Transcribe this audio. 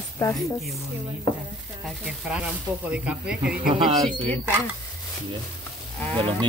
Tazas. Ay, qué bonita. Ay, que Fran un poco de café, que dije muy chiquita. Sí. De los niños.